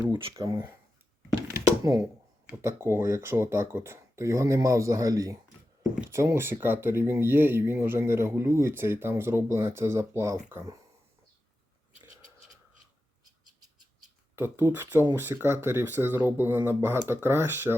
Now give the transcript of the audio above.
Ручками. Ну, отакого, якщо отак от, то його нема взагалі. В цьому сікаторі він є, і він вже не регулюється, і там зроблена ця заплавка. То тут в цьому сікаторі все зроблено набагато краще.